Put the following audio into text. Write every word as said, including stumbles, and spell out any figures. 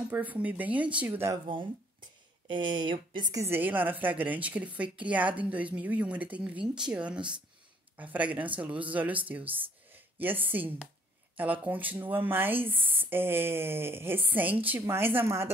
Um perfume bem antigo da Avon. É, eu pesquisei lá na Fragrante que ele foi criado em dois mil e um, ele tem vinte anos, a fragrância Luz dos Olhos Teus. E assim, ela continua mais, é, recente, mais amada.